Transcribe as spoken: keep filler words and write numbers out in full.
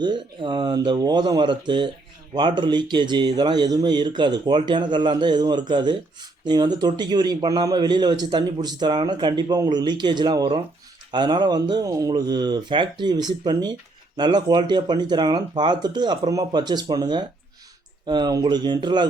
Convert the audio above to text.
இந்த ஓதம் வரத்து, water leakage இதெல்லாம் எதுவுமே இருக்காது. குவாலிட்டியான கல்லாக இருந்தால் எதுவும் இருக்காது. நீங்கள் வந்து தொட்டி கியூரிங் பண்ணாமல் வெளியில் வச்சு தண்ணி பிடிச்சி தராங்கன்னா கண்டிப்பாக உங்களுக்கு லீக்கேஜ்லாம் வரும். அதனால் வந்து உங்களுக்கு ஃபேக்ட்ரி விசிட் பண்ணி நல்லா குவாலிட்டியாக பண்ணி தராங்களான்னு பார்த்துட்டு அப்புறமா பர்ச்சேஸ் பண்ணுங்கள். உங்களுக்கு இன்டர்லாக்.